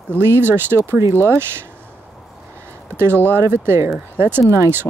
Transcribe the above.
The leaves are still pretty lush, but there's a lot of it there. That's a nice one.